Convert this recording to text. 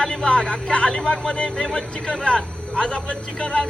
अलिबाग, अख्ख्या अलिबाग मध्ये famous chicken रान. आज आपलं चिकन रान.